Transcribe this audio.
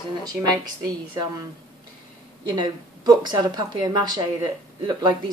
And that she makes these, you know, books out of papier-mâché that look like these.